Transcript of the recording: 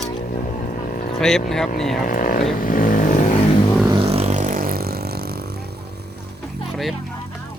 เครปนะครับนี่ครับเครป เครป